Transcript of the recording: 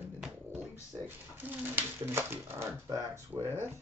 Lucic. And finish the artifacts with.